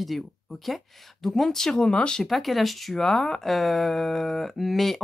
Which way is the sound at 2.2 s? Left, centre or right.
Centre.